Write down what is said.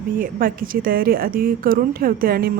मी बाकीची तयारी आधी करून ठेवते आणि.